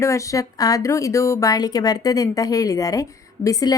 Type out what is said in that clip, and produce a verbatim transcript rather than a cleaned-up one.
ವರ್ಷ ಆದರೂ ಇದು ಬಾಳಿಕೆ ಬರ್ತದೆ ಅಂತ ಹೇಳಿದ್ದಾರೆ. ಬಿಸಿಲ.